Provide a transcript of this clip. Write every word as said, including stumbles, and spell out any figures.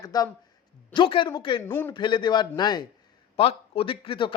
একদম জোকের মুখে নুন ফেলে দেওয়ার ন্যায় পাক অধিকৃত।